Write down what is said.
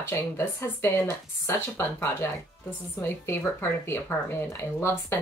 This has been such a fun project. This is my favorite part of the apartment. I love spending